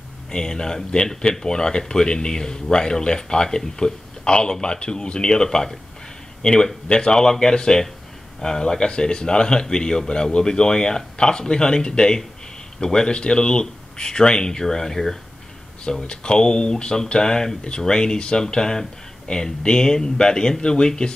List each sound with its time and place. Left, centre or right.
0.3 s speech: centre
16.1 s speech: left